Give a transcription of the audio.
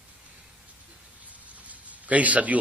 कई सदियों।